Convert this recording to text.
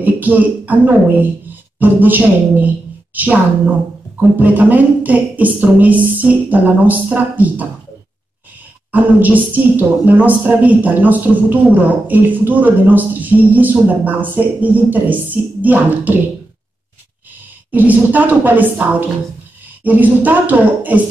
E che a noi per decenni ci hanno completamente estromessi dalla nostra vita. Hanno gestito la nostra vita, il nostro futuro e il futuro dei nostri figli sulla base degli interessi di altri. Il risultato qual è stato? Il risultato è